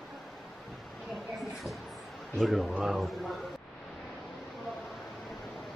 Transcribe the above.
Look at them, wow.